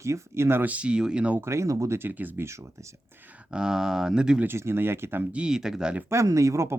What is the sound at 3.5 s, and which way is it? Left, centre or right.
Speech, centre.